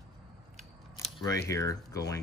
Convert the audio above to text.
Right here going